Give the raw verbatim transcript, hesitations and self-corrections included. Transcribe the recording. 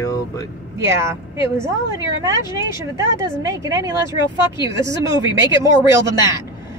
But... Yeah, it was all in your imagination, but that doesn't make it any less real. Fuck you. This is a movie. Make it more real than that.